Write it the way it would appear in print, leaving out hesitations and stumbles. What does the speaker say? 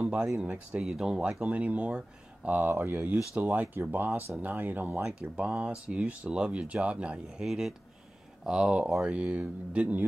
Somebody, and the next day you don't like them anymore. Or you used to like your boss and now you don't like your boss. You used to love your job, now you hate it. Or you didn't